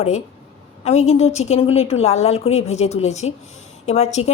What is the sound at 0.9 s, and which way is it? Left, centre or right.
Speech, left.